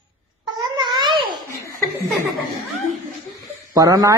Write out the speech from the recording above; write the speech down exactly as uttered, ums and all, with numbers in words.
परण.